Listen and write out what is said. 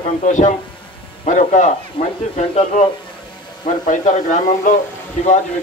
సంతోషం. మరి ఒక మంచి సెంటర్లో మరి పైతర గ్రామంలో శివాజీ.